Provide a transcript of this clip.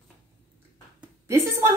This is what